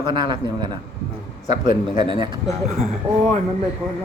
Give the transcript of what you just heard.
ก็น่ารักเนี่ยเหมือนกันนะ ซักเพลินเหมือนกันนะเนี่ย โอ้ยมันไม่พ้น